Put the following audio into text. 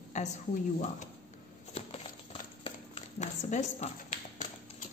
as who you are. That's the best part.